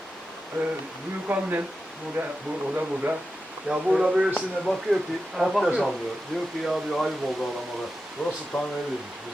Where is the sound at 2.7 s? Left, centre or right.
Right.